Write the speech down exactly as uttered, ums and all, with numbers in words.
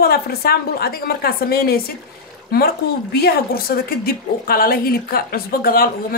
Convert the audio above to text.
Wadaa, for example, adiga markaa sameynaysid, markuu biyaha gursado kadib uu qalalo hilibka, cusbo gadaal ugama.